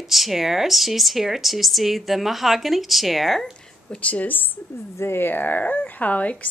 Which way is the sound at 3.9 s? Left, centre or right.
Left.